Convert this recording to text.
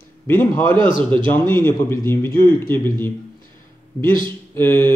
Benim hali hazırda canlı yayın yapabildiğim, video yükleyebildiğim bir